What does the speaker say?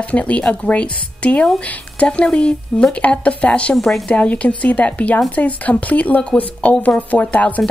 Definitely a great steal. Definitely look at the fashion breakdown. You can see that Beyonce's complete look was over $4,000.